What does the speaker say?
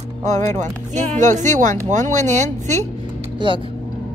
Oh, red one. See? Yeah, look, see one. One went in. See? Look.